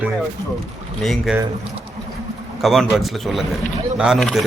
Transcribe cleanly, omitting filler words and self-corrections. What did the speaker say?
நீங்கள் கமெண்ட் பாக்ஸில் சொல்லுங்கள், நானும்.